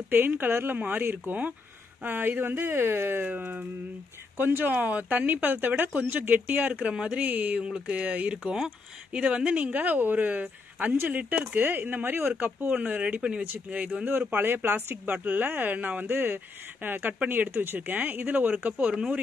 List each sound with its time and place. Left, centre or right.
0.1 s speech: right
14.3 s speech: right; by 19.1 s centre